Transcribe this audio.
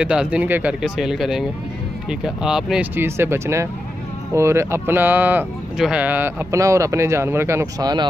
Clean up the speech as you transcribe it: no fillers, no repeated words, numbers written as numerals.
10 दिन के करके सेल करेंगे, ठीक है। आपने इस चीज़ से बचना है और अपना जो है, अपना और अपने जानवर का नुकसान।